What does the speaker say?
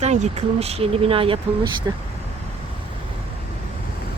Yıkılmış, yeni bina yapılmıştı.